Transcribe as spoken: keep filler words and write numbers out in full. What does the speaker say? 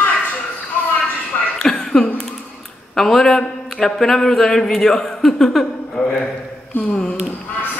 Amore, è appena venuto nel video. Ok. Mm.